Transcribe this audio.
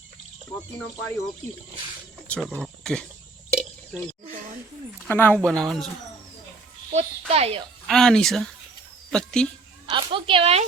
Hockey નો પાડી hockey. ચલો, okay. અને આ હું બનાવવાનું છે? પોતાયો. આ ની છે પત્તી. આપો કહેવાય.